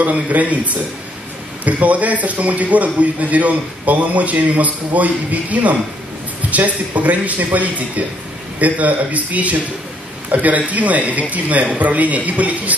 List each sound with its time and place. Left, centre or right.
0.0 s a man's voice: right